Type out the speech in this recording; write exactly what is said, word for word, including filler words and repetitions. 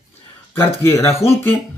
Картки, рахунки.